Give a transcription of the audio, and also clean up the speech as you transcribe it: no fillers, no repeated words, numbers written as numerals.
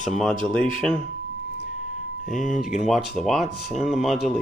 Some modulation, and you can watch the watts and the modulation.